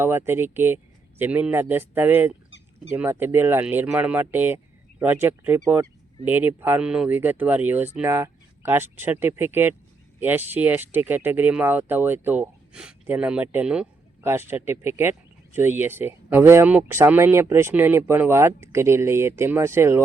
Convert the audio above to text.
પુરાવા તરીકે જમીનના દસ્તાવેજ, જેમાં તબેલા નિર્માણ માટે project report, dairy ફાર્મનું વિગતવાર યોજના, caste certificate, SC ST કેટેગરીમાં આવતા હોય તો તેના માટેનું કાસ્ટ સર્ટિફિકેટ જોઈએ છે. હવે અમુક સામાન્ય પ્રશ્નોની પણ વાત કરી લઈએ. તેમાં છે.